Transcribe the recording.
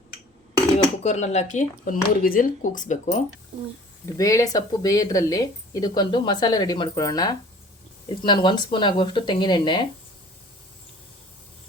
ಇವಾಗ ಕುಕ್ಕರ್ನಲ್ಲಿ ಹಾಕಿ ಒಂದು 3 ವಿಸಿಲ್ ಕೂಗಿಸ್ಬೇಕು. ಬೇಳೆ ಸೊಪ್ಪು ಬೇಯೋದ್ರಲ್ಲಿ ಇದಕ್ಕೊಂದು ಮಸಾಲೆ ರೆಡಿ ಮಾಡ್ಕೊಳ್ಳೋಣ. ಇದಕ್ಕೆ ನಾನು 1 ಸ್ಪೂನ್ ಆಗುವಷ್ಟು ತೆಂಗಿನೆಣ್ಣೆ.